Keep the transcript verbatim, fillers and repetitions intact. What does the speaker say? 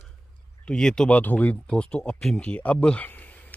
तो ये तो बात हो गई दोस्तों अफीम की। अब।